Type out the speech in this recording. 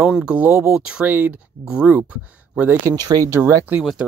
Own global trade group where they can trade directly with their